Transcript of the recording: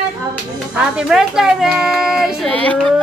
Happy birthday, Mers!